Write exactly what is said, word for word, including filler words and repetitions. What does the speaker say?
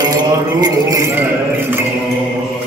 Χαρούμενος.